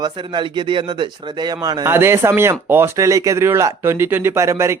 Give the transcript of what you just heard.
അവസരം നൽകിയത് എന്നത് ശ്രദ്ധേയമാണ്. അതേസമയം ഓസ്ട്രേലിയക്കെതിരെയുള്ള 20-20 പരമ്പരയ്ക്ക്.